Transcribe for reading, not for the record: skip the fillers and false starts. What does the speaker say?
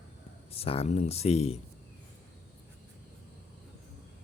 314